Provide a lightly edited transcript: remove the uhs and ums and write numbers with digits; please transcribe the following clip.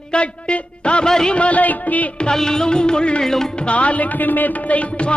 கட்டு சபரிமலைக்கு கல்லும் முள்ளும் காலுக்கு மெத்தை.